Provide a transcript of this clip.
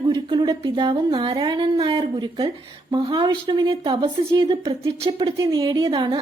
ഗുരുക്കളുടെ പിതാവ് നാരായണൻ നായർ ഗുരുക്കൾ മഹാവിഷ്ണുവിനെ തപസ് ചെയ്ത് പ്രത്യക്ഷപ്പെടുത്തി നേടിയതാണ്.